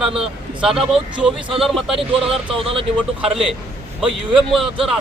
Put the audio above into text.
सदाभाऊ 24,000 मतांनी 2014ला निवडणूक हरले. मग ईव्हीएम जर.